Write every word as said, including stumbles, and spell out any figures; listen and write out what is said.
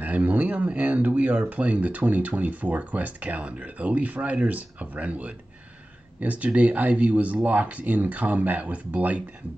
I'm Liam, and we are playing the twenty twenty-four Quest Calendar, the Leaf Riders of Wrenwood. Yesterday, Ivy was locked in combat with Blight.